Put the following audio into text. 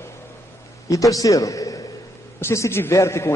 E terceiro, você se diverte com